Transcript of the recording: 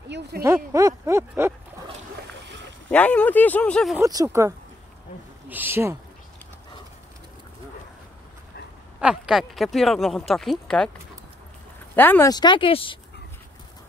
Je hoeft er niet in. Ja, je moet hier soms even goed zoeken. Zo. Ah, kijk, ik heb hier ook nog een takkie. Kijk. Dames, kijk eens.